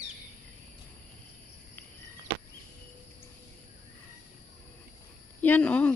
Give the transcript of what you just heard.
Yan oh.